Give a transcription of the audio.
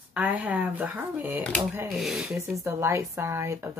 I have the Hermit. Okay, this is the light side of the